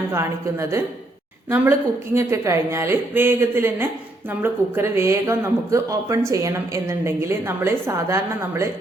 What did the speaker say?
കാണിക്കുന്നത്. നമ്മൾ കുക്കിംഗ് ഒക്കെ കഴിഞ്ഞാൽ വേഗത്തിൽ തന്നെ നമ്മൾ കുക്കർ വേഗം നമുക്ക് ഓപ്പൺ ചെയ്യണം എന്നുണ്ടെങ്കിൽ നമ്മൾ സാധാരണ നമ്മൾ